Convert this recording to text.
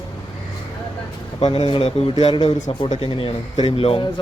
അപ്പോൾ അങ്ങനെ നിങ്ങൾ, അപ്പോൾ വീട്ടുകാരുടെ ഒരു സപ്പോർട്ടൊക്കെ എങ്ങനെയാണ് ഇത്രയും ലോങ്?